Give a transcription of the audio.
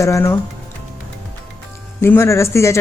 કરવાનો. લીંબુના રસથી જ આ.